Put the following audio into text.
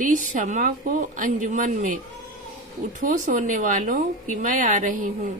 शमा को अंजुमन में, उठो सोने वालों कि मैं आ रही हूँ।